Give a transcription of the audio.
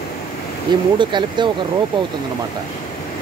ఈ మూడు కలిపితే ఒక రోప్ అవుతుందన్నమాట.